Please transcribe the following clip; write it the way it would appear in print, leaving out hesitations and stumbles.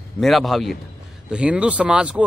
मेरा भाव ये था। तो हिंदू समाज को।